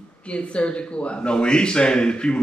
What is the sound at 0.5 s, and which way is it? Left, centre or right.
A man's voice, left.